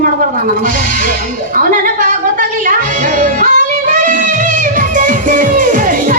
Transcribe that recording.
ಮಾಡ್ಬಾರ್ದ ನನ್ನ ಮಗ. ಅವನನ್ನಪ್ಪ ಗೊತ್ತಾಗ್ಲಿಲ್ಲ.